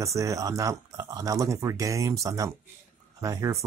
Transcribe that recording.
I said, I'm not looking for games. I'm not here for.